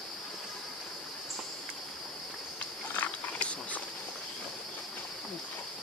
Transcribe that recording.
(no speech)